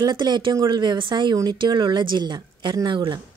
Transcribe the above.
കേരളത്തിൽ ഏറ്റവും കൂടുതൽ വ്യവസായ യൂണിറ്റുകളുള്ള ജില്ല എറണാകുളം.